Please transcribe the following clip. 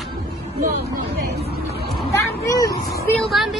No, no. Bamboo! This is real bamboo.